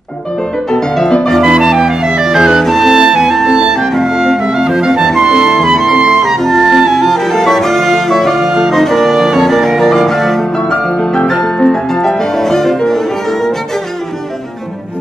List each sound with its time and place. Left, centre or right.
0.7 s music: centre
1.4 s clarinet: centre
2.6 s music: centre